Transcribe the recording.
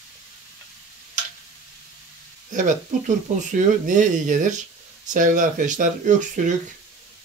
Evet, bu turpun suyu neye iyi gelir? Sevgili arkadaşlar, öksürük,